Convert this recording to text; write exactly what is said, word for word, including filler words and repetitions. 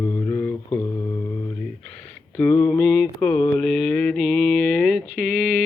করে তুমি কোলে নিয়েছি।